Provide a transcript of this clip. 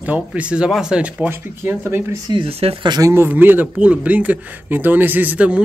Então precisa bastante. Poste pequeno também precisa, certo? Cachorrinho movimenta, pula, brinca. Então necessita muito.